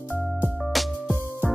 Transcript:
(no speech)